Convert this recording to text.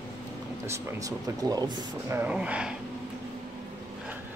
I'll dispense with the glove for now.